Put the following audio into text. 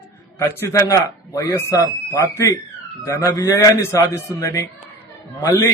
ఖచ్చితంగా వైఎస్ఆర్ పార్టీ ఘన విజయాన్ని సాధిస్తుందని, మళ్లీ.